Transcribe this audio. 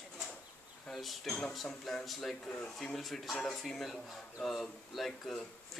Has taken up some plans like female feticide or female.